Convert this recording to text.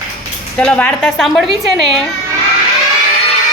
ચલો, વાર્તા સાંભળવી છે ને?